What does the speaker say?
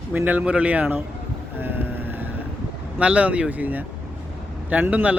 മിന്നൽ മുരളിയാണോ നല്ലതെന്ന് ചോദിച്ചു കഴിഞ്ഞാൽ രണ്ടും നല്ല.